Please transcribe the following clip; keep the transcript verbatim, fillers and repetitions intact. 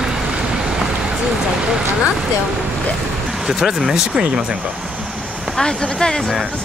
神社行こうかなって思って。じゃあとりあえず飯食いに行きませんか。あ、食べたいです。ね。